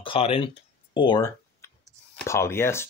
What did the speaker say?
Cotton or polyester.